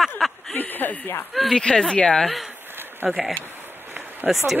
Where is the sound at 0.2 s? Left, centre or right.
Centre.